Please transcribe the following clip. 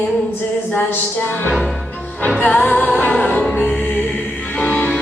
Między za ściankami.